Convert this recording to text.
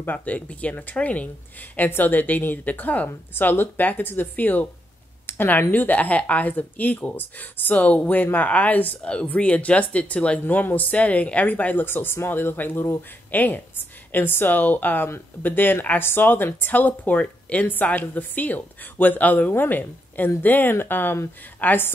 About to begin a training, and so that they needed to come. So I looked back into the field, and I knew that I had eyes of eagles. So when my eyes readjusted to like normal setting, everybody looked so small. They looked like little ants. And so, but then I saw them teleport inside of the field with other women. And then I